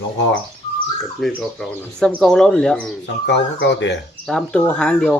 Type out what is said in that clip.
หลวงพ่อ ก็มีตัวเก่านั่น ส่ำเก่าแล้วนั่นแหล้ว ส่ำเก่าคือเก่าเด้ สามตัวหางเดียว